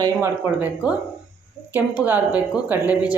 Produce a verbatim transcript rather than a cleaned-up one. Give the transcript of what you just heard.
Fry ಮಾಡ್ಕೊಳ್ಬೇಕು. ಕೆಂಪಗಾಗಬೇಕು ಕಡಲೆ ಬೀಜ.